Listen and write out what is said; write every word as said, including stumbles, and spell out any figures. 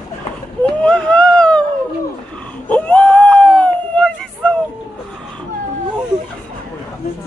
와우! 어머, 멋있어.